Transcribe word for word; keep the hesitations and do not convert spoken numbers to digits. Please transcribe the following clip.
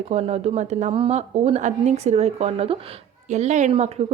ಅನ್ನೋದು ಮತ್ತು ನಮ್ಮ ಓನ್ ಅರ್ನಿಂಗ್ಸ್ ಇರಬೇಕು ಅನ್ನೋದು ಎಲ್ಲ ಹೆಣ್ಮಕ್ಳಿಗೂ.